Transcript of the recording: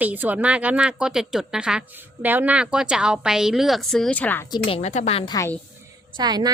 ติส่วนมากก็นาคก็จะจดนะคะ แล้วนาคก็จะเอาไปเลือกซื้อฉลากกินแบ่งรัฐบาลไทย ใช่